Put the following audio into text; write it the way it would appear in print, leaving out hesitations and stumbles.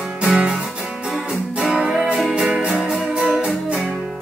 (no speech)